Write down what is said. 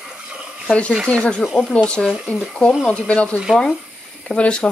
Ik ga de gelatine straks weer oplossen in de kom, want ik ben altijd bang. Ik heb wel eens